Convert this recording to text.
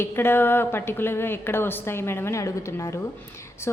ఎక్కడ పర్టికులర్గా ఎక్కడ వస్తాయి మేడం అని అడుగుతున్నారు. సో.